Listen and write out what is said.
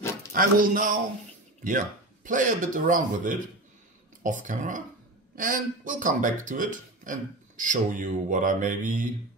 I will now, play a bit around with it off camera, and we'll come back to it and show you what I maybe